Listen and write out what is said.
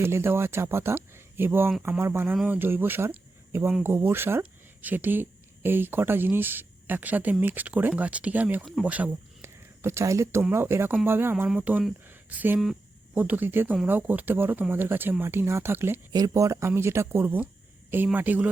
ফেলে দেওয়া চা পাতা এবং আমার বানানো জৈব সার এবং গোবর সার, সেটি এই কটা জিনিস একসাথে মিক্সড করে গাছটিকে আমি এখন বসাবো। তো চাইলে তোমরাও এরকমভাবে আমার মতন সেম পদ্ধতিতে তোমরাও করতে পারো, তোমাদের কাছে মাটি না থাকলে। এরপর আমি যেটা করব, এই মাটিগুলো।